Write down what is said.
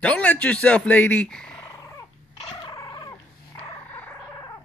Don't let yourself, lady.